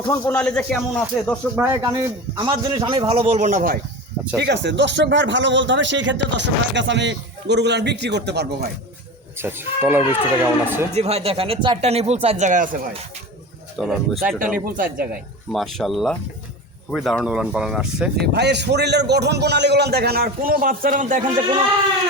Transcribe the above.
গঠন প্রণালী যে কেমন আছে দর্শক ভাই, আমি আমার জিনিস আমি ভালো বলবো না ভাই। ঠিক আছে, দর্শক ভাইয়ের ভালো বলতে হবে, সেই ক্ষেত্রে দর্শক ভাইয়ের কাছে আমি গরুগুলো বিক্রি করতে পারবো ভাই। আচ্ছা আচ্ছা, তলার বৈশিষ্ট্যটা কেমন আছে? জি ভাই দেখেন, এই চারটা নিপুল চার জায়গায় আছে ভাই। তলার বৈশিষ্ট্যটা চারটা নিপুল চার জায়গায়। মাশাআল্লাহ, খুবই দারুণ উলান পালান আসছে। জি ভাই, এর শরীরের গঠন প্রণালীগুলো দেখেন, আর কোনো বাচ্চারা দেখেন যে কোনো